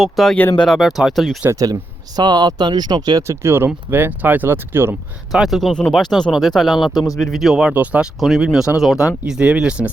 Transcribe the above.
Nokta gelin beraber title yükseltelim. Sağ alttan 3 noktaya tıklıyorum ve title'a tıklıyorum. Title konusunu baştan sona detaylı anlattığımız bir video var dostlar. Konuyu bilmiyorsanız oradan izleyebilirsiniz.